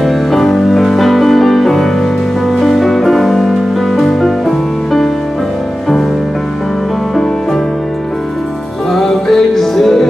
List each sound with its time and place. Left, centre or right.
0.0 s music: centre
8.9 s music: centre